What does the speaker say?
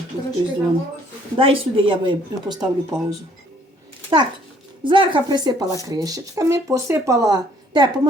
Хтось дзвонить. Дай сюди, я поставлю паузу. Так, зверху присипала кришечками, посипала те.